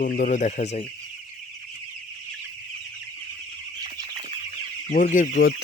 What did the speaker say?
সুন্দরও দেখা যায়। মুরগির গ্রোথ।